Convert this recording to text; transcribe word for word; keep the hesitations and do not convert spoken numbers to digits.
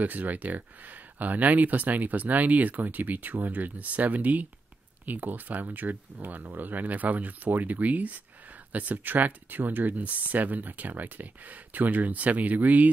X's right there. Uh, ninety plus ninety plus ninety is going to be two hundred seventy equals five hundred, oh, I don't know what I was writing there, five hundred forty degrees. Let's subtract two hundred seven, I can't write today, two hundred seventy degrees.